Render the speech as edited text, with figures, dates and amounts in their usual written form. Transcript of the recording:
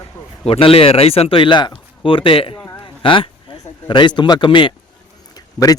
ಒಟ್ಟಿನಲ್ಲಿ ರೈಸ್ ಅಂತೂ ಇಲ್ಲ ಪೂರ್ತಿ. ಹಾಂ, ರೈಸ್ ತುಂಬ ಕಮ್ಮಿ, ಬರೀ.